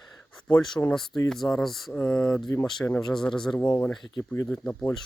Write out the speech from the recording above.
В Польщу у нас стоїть зараз дві машини вже зарезервованих, які поїдуть на Польщу.